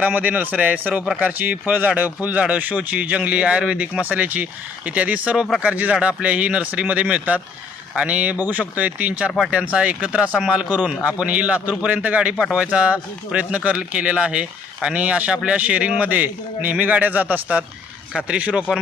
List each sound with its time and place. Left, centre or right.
0.0 s speech: right